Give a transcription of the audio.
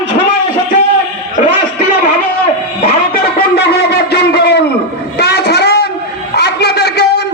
সময় এসেছে রাষ্ট্রীয়ভাবে ভারতের পণ্যগুলো বর্জন করুন। তাছাড়া আপনাদেরকে।